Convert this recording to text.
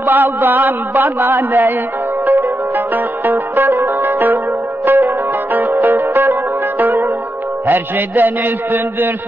Baldan bana ne? Her şeyden üstündür.